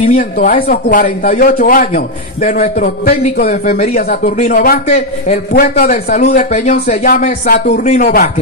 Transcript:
A esos 48 años de nuestro técnico de enfermería Saturnino Vázquez, el puesto de salud del Peñón se llame Saturnino Vázquez.